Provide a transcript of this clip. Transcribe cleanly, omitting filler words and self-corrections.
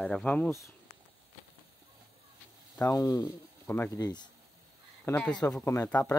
Galera, vamos dar um, como é que diz? Quando a pessoa for comentar, presta